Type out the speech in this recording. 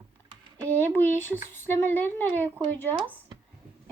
Bu yeşil süslemeleri nereye koyacağız?